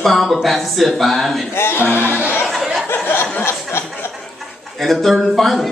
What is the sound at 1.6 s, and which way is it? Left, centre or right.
Speech, left.